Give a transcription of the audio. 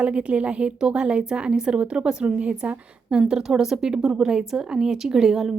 घेतलेला आहे तो घालायचा आणि सर्वत्र पसरून घ्यायचा. नंतर थोडंसं पीठ भुरभुरायचं आणि याची घडी घालून.